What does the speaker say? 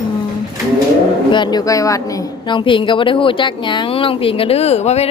เพื่อนอยู่ใกล้วัดนี่น้องพิงก็บ่ได้ฮู้จักหยังน้องพิงก็ดื้อบ่ไป.